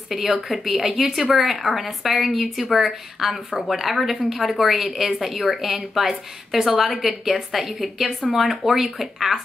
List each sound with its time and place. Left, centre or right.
0.1 s a woman's voice: centre